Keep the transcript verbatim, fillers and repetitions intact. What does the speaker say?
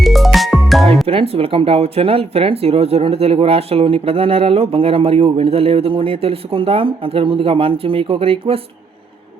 Hi friends, welcome to our channel. Friends, ఈరోజు రెండు తెలుగు రాష్ట్రాల్లోని ప్రధాన నగరాల్లో బంగారం మరియు వెండి ధరలు ఏ విధంగా ఉన్నాయో తెలుసుకుందాం. అంతకంటే ముందుగా మా నుంచి మీకు ఒక రిక్వెస్ట్.